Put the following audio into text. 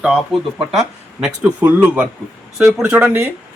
Top, dupatta, next full work. So ఇప్పుడు చూడండి.